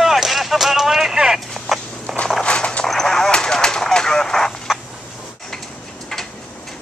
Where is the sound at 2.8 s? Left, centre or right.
Centre.